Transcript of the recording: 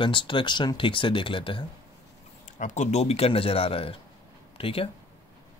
Construction ठीक से देख लेते हैं। आपको दो बीकर नज़र आ रहा है, ठीक है।